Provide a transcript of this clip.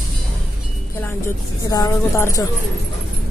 Oke, lanjut kita ke Kutoarjo.